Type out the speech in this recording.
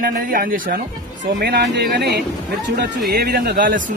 అనేది ఆన్ చేశాను. So main on చేయగానే మీరు చూడొచ్చు ఏ విధంగా గాలి వస్తుంది.